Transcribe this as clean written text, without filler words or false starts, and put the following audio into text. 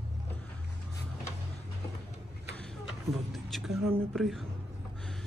Водичка Ромі приїхала.